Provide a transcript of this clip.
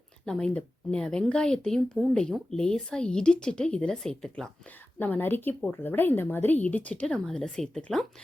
நம்ம இந்த வெங்காயத்தையும் பூண்டையும் லேசாக இடிச்சிட்டு இதில் சேர்த்துக்கலாம். நம்ம நறுக்கி போடுறத விட இந்த மாதிரி இடிச்சிட்டு நம்ம அதில் சேர்த்துக்கலாம்.